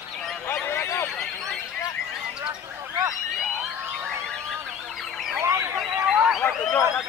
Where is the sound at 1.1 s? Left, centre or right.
Centre.